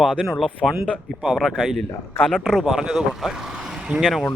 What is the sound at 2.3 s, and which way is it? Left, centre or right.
Speech, centre.